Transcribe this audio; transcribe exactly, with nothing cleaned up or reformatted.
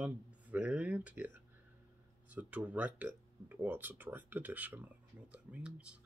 Variant? Yeah. It's a direct, well, it's a direct edition. I don't know what that means.